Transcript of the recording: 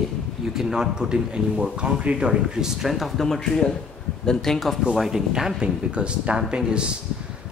You cannot put in any more concrete or increase strength of the material, then think of providing damping, because damping is